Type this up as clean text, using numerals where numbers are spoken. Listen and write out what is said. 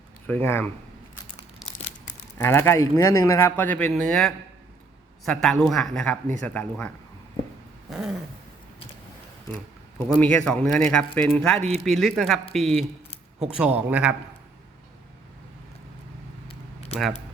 สวยงาม แล้วก็อีกเนื้อหนึ่งนะครับ ก็จะเป็นเนื้อ สัตตโลหะนะครับ นี่สัตตโลหะ ผมก็มีแค่2เนื้อนี่ครับ เป็นพระดีปีลึกนะครับ ปี62นะครับ